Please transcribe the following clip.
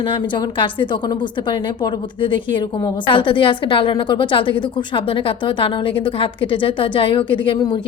না। আমি যখন কাটছি তখনও বুঝতে পারি নাই, পরবর্তীতে দেখি এরকম অবস্থা। চালতা দিয়ে আজকে ডাল রান্না করবো। চালতা কিন্তু খুব সাবধানে কাটতে হয়, তা না হলে কিন্তু হাত কেটে যায়। তা যাই হোক, এদিকে আমি মুরগি।